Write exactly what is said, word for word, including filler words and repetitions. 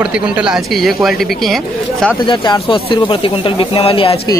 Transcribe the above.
प्रति क्विंटल आज की ये क्वालिटी बिकी है। सात हजार चार सौ अस्सी रुपये प्रति क्विंटल बिकने वाली आज की।